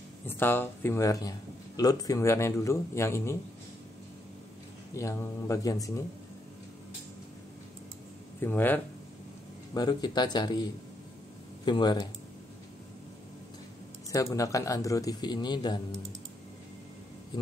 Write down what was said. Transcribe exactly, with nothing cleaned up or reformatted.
Install firmware-nya. Load firmware-nya dulu, yang ini, yang bagian sini, firmware, baru kita cari firmware-nya. Saya gunakan Android T V ini dan